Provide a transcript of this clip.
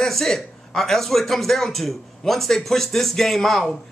That's it. That's what it comes down to. Once they push this game out,